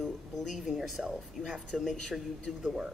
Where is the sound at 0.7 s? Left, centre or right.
Centre.